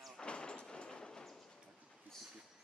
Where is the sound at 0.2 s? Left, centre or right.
Left.